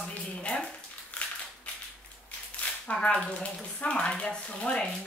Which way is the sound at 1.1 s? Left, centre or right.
Centre.